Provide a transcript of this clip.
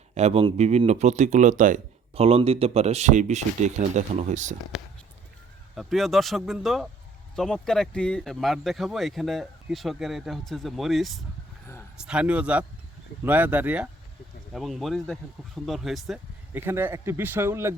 এবং বিভিন্ন প্রতিকূলতায় ফলন দিতে পারে সেই বিষয়টি এখানে দেখানো হয়েছে। প্রিয় দর্শকবৃন্দ, চমৎকার একটি মাঠ দেখাবো। এখানে কৃষকের এটা হচ্ছে যে মরিচ, স্থানীয় জাত নয়াদারিয়া, এবং মরিচ দেখেন খুব সুন্দর হয়েছে। এখানে একটি বিষয় উল্লেখ।